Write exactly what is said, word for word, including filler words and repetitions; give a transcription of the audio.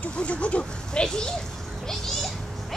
Ready? Ready?